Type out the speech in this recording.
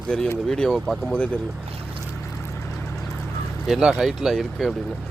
தெரியும், இந்த வீடியோவை பார்க்கும்போதே தெரியும் என்ன ஹைட்டில் இருக்குது அப்படின்னு.